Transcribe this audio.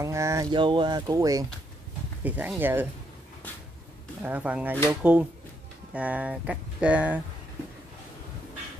Vô của quyền thì sáng giờ phần vô khuôn và cắt.